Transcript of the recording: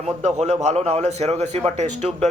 মধ্যে হলে ভালো, না হলে সেরোগেসি বা টেস্ট টিউব।